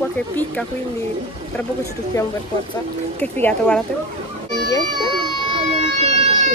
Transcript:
Che picca, quindi tra poco ci tuffiamo per forza. Che figata, guardate. Unghiette.